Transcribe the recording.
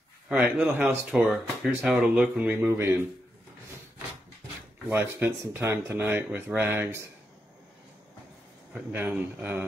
All right, little house tour. Here's how it'll look when we move in. Wife spent some time tonight with Ragz, putting down